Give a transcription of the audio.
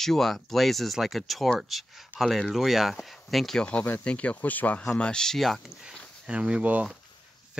Yeshua blazes like a torch. Hallelujah. Thank you, Jehovah. Thank you, Yahushua HaMashiach. And we will.